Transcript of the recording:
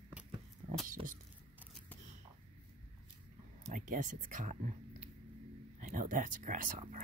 That's just, I guess it's cotton. I know that's grasshopper.